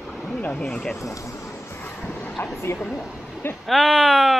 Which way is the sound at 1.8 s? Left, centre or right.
Left.